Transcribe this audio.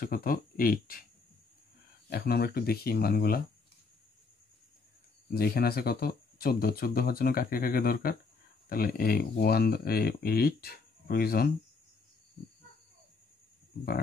কত? 8। এখন আমরা একটু দেখি মানগুলা, যে এখানে আছে কত? 14। 14 হওয়ার জন্য কাকে কাকে দরকার? তাহলে এই 1 8 প্রয়োজন।